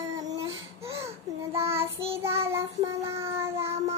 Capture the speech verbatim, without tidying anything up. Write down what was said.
Sita Lakshmana Rama.